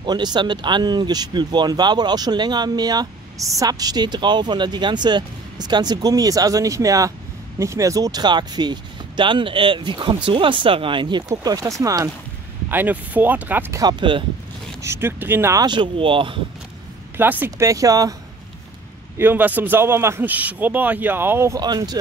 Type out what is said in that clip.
Und ist damit angespült worden. War wohl auch schon länger im Meer. SUP steht drauf und das ganze Gummi ist also nicht mehr so tragfähig. Dann, wie kommt sowas da rein? Hier, guckt euch das mal an. Eine Ford Radkappe, Stück Drainagerohr, Plastikbecher, irgendwas zum Saubermachen, Schrubber hier auch und